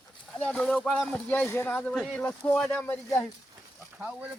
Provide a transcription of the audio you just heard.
અરે ડોળે ઉપાડા મરી જાય છે ને, આ તો વળી લસકો વાળા મરી જાય. ખાવું હોય તો.